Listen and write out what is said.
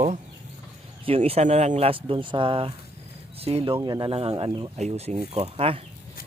Yung isa na lang last doon sa silong, yan na lang ang ano, ayusin ko, ha?